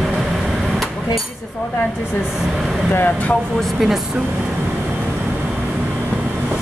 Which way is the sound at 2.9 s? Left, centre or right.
Left.